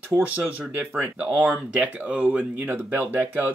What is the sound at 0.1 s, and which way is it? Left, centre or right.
Speech, right.